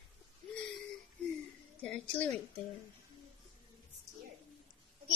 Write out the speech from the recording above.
They're actually right there. Scared. Okay.